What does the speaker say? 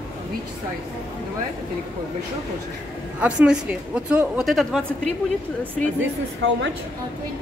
Which size? Давай этот или какой? Большой хочешь? А в смысле? Вот это 23 будет средний? This is how much?